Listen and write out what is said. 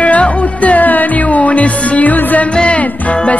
فرقوا تاني ونسيوا زمان. بس.